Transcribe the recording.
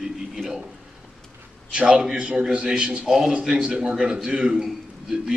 You know, child abuse organizations, all the things that we're going to do.